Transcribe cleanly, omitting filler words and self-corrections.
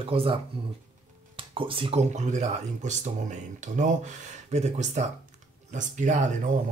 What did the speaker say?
Cosa si concluderà in questo momento, no? Vedete questa, la spirale, no?